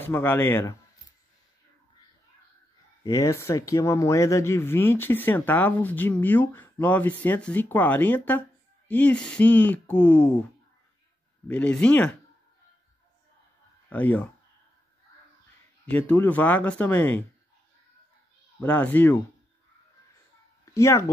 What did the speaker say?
Próxima, galera. Essa aqui é uma moeda de 20 centavos de 1945. Belezinha? Aí, ó. Getúlio Vargas também. Brasil. E agora?